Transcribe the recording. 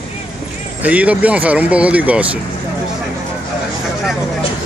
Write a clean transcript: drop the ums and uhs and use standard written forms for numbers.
E gli dobbiamo fare un poco di cose.